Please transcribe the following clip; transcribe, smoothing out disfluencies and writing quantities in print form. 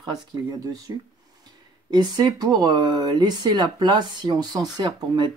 Phrase qu'il y a dessus. Et c'est pour laisser la place, si on s'en sert pour mettre